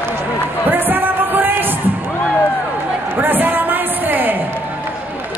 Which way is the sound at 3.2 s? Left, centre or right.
Right.